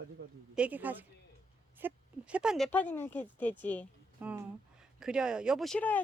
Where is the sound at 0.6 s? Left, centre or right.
Centre.